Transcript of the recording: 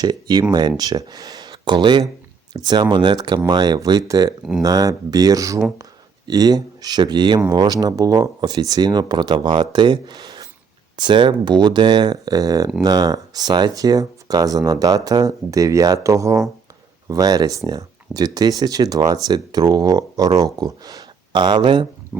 І менше. Коли ця монетка має вийти на біржу і щоб її можна було офіційно продавати, це буде на сайті вказана дата 9 вересня 2022 року. Але